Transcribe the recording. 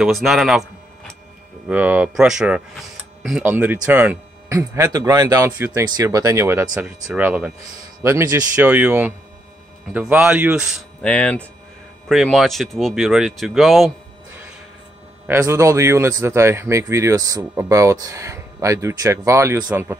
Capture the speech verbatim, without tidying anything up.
There was not enough uh, pressure on the return. Had to grind down a few things here, but anyway, that's it's irrelevant. Let me just show you the values, and pretty much it will be ready to go. As with all the units that I make videos about, I do check values on